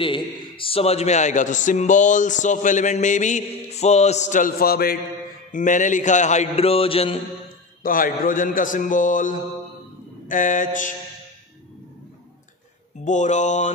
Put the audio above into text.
समझ में आएगा। तो symbols of element में भी फर्स्ट अल्फाबेट मैंने लिखा है हाइड्रोजन, तो हाइड्रोजन का symbol H, boron.